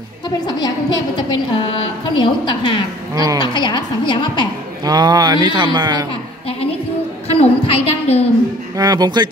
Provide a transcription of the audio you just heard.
ถ้าเป็นสังขยากรุงเทพมันจะเป็นข้าวเหนียวต่างหากแล้วตักขยาสังขยามาแปะ อ๋ออันนี้ทำมา ใช่ค่ะแต่อันนี้คือขนมไทยดั้งเดิม ผมเคย